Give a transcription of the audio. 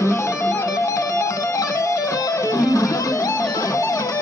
(no speech)